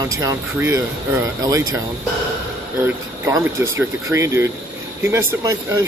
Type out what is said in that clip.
Downtown Korea, or LA town, or garment district, the Korean dude, he messed up my